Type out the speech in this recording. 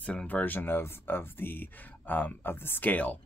It's an inversion of the scale.